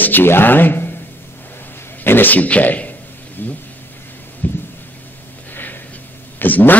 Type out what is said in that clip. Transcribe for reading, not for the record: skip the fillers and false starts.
NSGI, NSUK. There's not